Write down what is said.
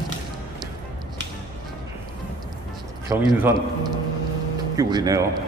경인선 토끼굴이네요.